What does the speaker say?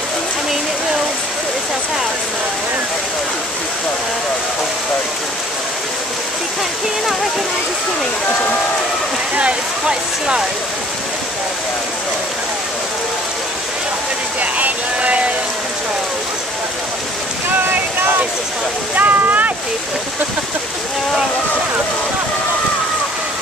I mean, it will sort itself out in a while, won't it? See, can you not recognise the swimming action? No, it's quite slow. Not going to do it anyway. Controlled. This is horrible. People. There are lots of people.